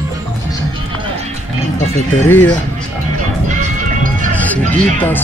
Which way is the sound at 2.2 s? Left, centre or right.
Centre.